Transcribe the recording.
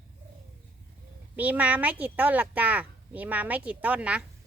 มีมาไม่กี่ต้นหรอกจ้ามีมาไม่กี่ต้นนะ